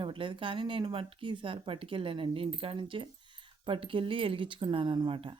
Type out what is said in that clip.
ఇవ్వట్లేదు. కానీ నేను మట్టుకి ఈసారి పట్టుకెళ్ళానండి. ఇంటికాడ నుంచే పట్టుకెళ్ళి వెలిగించుకున్నాను అనమాట.